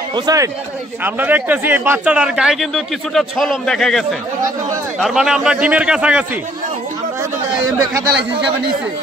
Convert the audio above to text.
হোসাইন, আমরা দেখতেছি এই বাচ্চাটার গায়ে কিন্তু কিছুটা ছলম দেখা গেছে, তার মানে আমরা ডিমের কাছাকাছি। খাতা লাইছে হিসাবে নিচে।